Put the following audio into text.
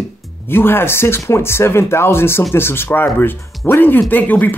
You have 6.7 thousand something subscribers. Wouldn't you think you'll be